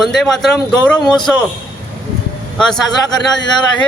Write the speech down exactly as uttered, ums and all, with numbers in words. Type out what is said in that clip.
वंदे मातरम गौरव महोत्सव अ, साजरा करण्यात येणार आहे.